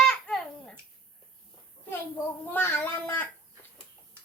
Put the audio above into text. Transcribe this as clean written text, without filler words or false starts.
ในบุกมาแล้วนะ